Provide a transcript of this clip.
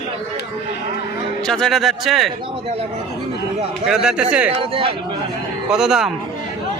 চাচা, এটা যাচ্ছে? এটা যাচ্ছে? কত দাম?